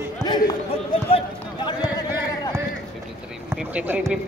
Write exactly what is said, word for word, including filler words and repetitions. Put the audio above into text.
fifty-three, fifty-three.